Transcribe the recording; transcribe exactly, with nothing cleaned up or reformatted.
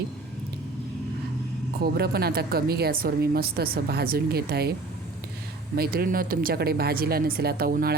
खोबरं पण आता कमी गॅसवर मी मस्त असं भाजून घेत आहे. मैत्रिणींनो, तुमच्याकडे भाजीला नसेल, आता उन्हाळा.